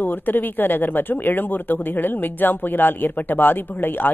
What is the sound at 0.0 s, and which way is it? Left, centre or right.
Speech, left.